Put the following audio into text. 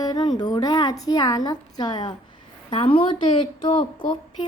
노래하지 않았어요. 나무들도 꽃.